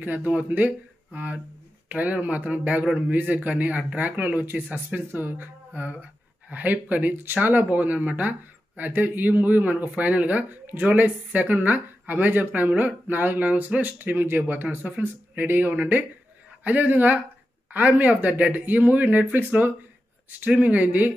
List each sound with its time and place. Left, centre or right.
0.0 s speech: right